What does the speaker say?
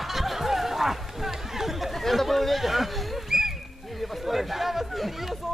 Это был ветер. Не поспоришь. Я вас не резала.